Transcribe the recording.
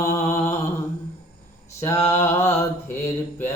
সাধের।